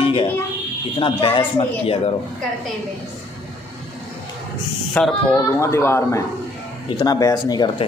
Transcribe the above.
नहीं गया। इतना बहस मत किया करो। करते हैं बहस। सर फोड़ दूंगा दीवार में, इतना बहस नहीं करते।